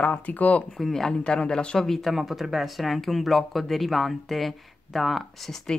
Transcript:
Pratico, quindi all'interno della sua vita, ma potrebbe essere anche un blocco derivante da se stesso.